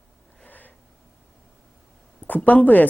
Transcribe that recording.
국방부에서.